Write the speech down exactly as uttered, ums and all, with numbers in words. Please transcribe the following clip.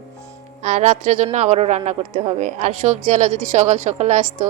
আর রাত্রের জন্য আবারও রান্না করতে হবে। আর সবজিওয়ালা যদি সকাল সকাল আসতো।